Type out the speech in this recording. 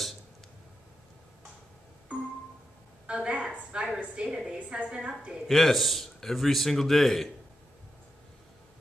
Avast virus database has been updated. Yes, every single day.